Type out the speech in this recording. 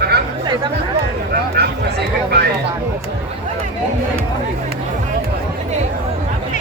นะครับ นับ 4 ขึ้นไป